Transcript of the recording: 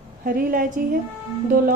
हरी इलायची है, 2 लौंग।